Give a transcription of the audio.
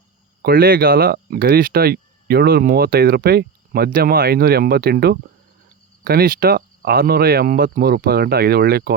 ಕೊಳ್ಳೇಗಾಲ ಗರಿಷ್ಠ 735 ರೂಪಾಯಿ, ಮಧ್ಯಮ 588, ಕನಿಷ್ಠ 683 ರೂಪಾಯಿ ಗಂಟ ಆಗಿದೆ. ಒಳ್ಳೆ.